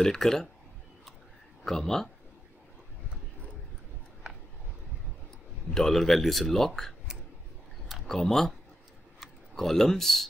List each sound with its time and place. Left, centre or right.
0.0 s speech: centre
1.6 s speech: centre
5.7 s speech: centre
9.6 s speech: centre